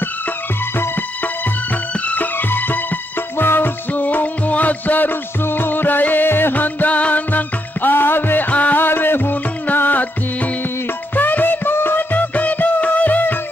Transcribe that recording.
މައުސޫމު އަސަރު ސޫރައޭ ހަނދާނަށް އާވެ އާވެ ހުންނާތީ. ފަރި މޫނުގެ ނޫރުން.